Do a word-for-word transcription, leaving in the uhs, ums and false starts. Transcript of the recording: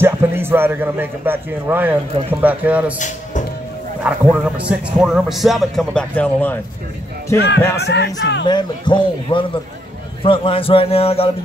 Japanese rider gonna make it back in. Ryan gonna come back at us. Out of quarter number six, quarter number seven coming back down the line. King, Passanisi, Medley, Cole running the front lines right now. I gotta be.